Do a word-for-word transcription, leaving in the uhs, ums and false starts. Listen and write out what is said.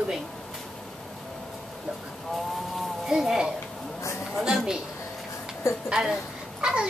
Moving. Look. Hello. Follow me. Uh,